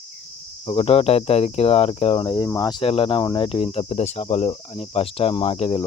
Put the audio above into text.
ఒకటోటి అయితే 5 kilo 6 kilo ఉన్నాయి. ఈ మాషర్లోనే ఉండేటివి ఇంత పెద్ద చేపలు అని ఫస్ట్ టైం మాకే తెలియదు.